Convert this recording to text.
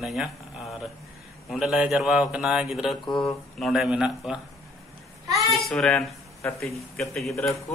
ᱢᱤᱱᱟᱹᱧᱟ᱾ ᱟᱨ ᱱᱚᱸᱰᱮ ᱞᱮ ᱡᱟᱨᱣᱟ ᱟᱠᱟᱱᱟ, ᱜᱤᱫᱽᱨᱟᱹ ᱠᱚ ᱱᱚᱸᱰᱮ ᱢᱮᱱᱟᱜ ᱠᱚᱣᱟ, ᱵᱤᱥᱩ ᱨᱮᱱ ᱜᱟᱛᱮ ᱜᱤᱫᱽᱨᱟᱹ ᱠᱚ᱾